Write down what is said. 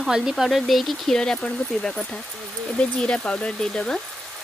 ହଳଦୀ ପାଉଡ଼ର ଦେଇକି କ୍ଷୀରରେ ଆପଣଙ୍କୁ ପିଇବା କଥା। ଏବେ ଜିରା ପାଉଡ଼ର ଦେଇଦେବା।